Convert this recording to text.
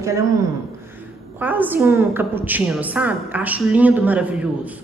Ela é quase um cappuccino, sabe? Acho lindo, maravilhoso.